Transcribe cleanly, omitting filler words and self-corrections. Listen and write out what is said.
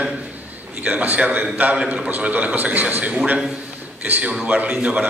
Y que además sea rentable, pero por sobre todas las cosas que sea segura, que sea un lugar lindo para